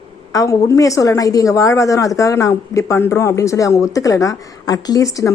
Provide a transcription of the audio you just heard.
அவங்க உண்மையை சொல்லனா, இது எங்கள் வாழ்வாதாரம், அதுக்காக நான் இப்படி பண்ணுறோம் அப்படின்னு சொல்லி அவங்க ஒத்துக்கலைன்னா அட்லீஸ்ட் நம்ம.